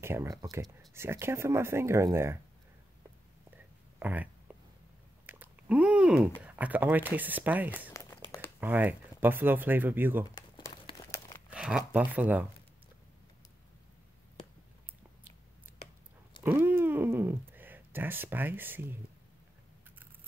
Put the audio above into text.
Camera. Okay. See, I can't fit my finger in there. All right. I can already taste the spice. All right. Buffalo flavor bugle. Hot buffalo. That's spicy.